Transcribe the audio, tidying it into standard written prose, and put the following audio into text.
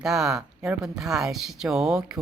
여러분 다 아시죠?